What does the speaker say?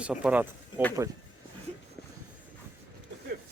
Апарат Opel.